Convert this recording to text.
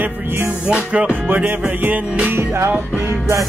You want, girl, whatever you need, I'll be right.